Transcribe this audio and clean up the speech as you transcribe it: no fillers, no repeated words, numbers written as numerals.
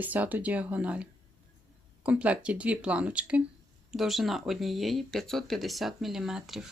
10-ту діагональ. В комплекті дві планочки, довжина однієї 550 мм.